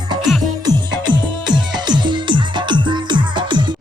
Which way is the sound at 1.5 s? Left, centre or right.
Centre.